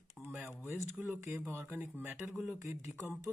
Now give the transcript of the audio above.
ওয়েস্টগুলোকে বা organic ম্যাটারগুলোকে decompose.